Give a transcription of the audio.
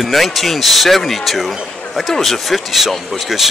In 1972, I thought it was a 50-something, because